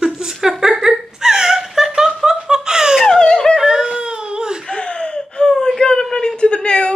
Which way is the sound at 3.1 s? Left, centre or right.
Centre.